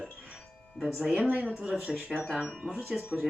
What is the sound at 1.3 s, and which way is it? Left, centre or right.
Speech, right.